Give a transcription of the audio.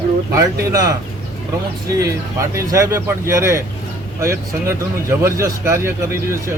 પાર્ટીના પ્રમુખ શ્રી પાટીલ સાહેબે પણ જ્યારે એક સંગઠનનું જબરજસ્ત કાર્ય કરી રહ્યું છે.